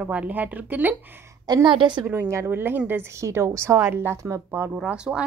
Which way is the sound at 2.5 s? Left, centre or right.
Right.